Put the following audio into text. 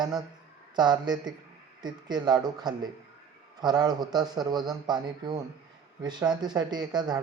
त्यानं चारले तितके लाडू खाल्ले. फराळ होताच सर्वजण पाणी पिऊन विश्रांतीसाठी एका झाडाखाली.